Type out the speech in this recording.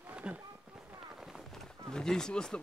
Надеюсь, у вас там.